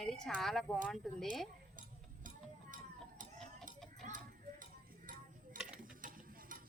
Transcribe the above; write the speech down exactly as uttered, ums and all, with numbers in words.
అనేది చాలా బాగుంటుంది.